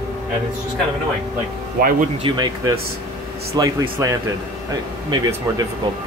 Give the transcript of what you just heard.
And it's just kind of annoying. Like, why wouldn't you make this slightly slanted? Maybe it's more difficult.